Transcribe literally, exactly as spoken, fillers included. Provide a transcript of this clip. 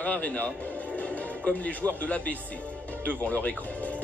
Arena, comme les joueurs de l'A B C devant leur écran.